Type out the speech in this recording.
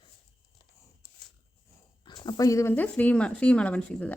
அப்போ இது வந்து சீம் அலவன்ஸ் இதுதான்.